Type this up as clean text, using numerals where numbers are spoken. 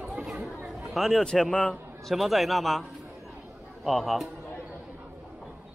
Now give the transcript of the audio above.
啊，你有钱吗？钱包在你那吗？哦，好。